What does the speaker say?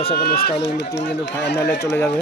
একাদশ, তাহলে কিন্তু টিম কিন্তু ফাইনালে চলে যাবে।